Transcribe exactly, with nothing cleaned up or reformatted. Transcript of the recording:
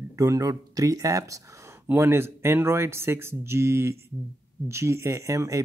Download three apps. One is Android six G G A M A.